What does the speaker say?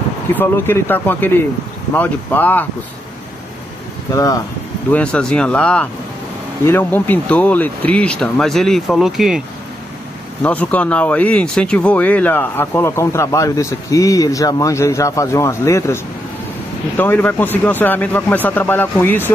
Que falou que ele tá com aquele mal de Parkinson, aquela doençazinha lá. Ele é um bom pintor, letrista, mas ele falou que nosso canal aí incentivou ele a colocar um trabalho desse aqui. Ele já manja aí, já fazer umas letras. Então ele vai conseguir uma ferramenta, vai começar a trabalhar com isso.